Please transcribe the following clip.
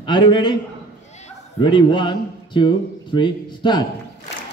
Are you ready? Ready, 1, 2, 3, start.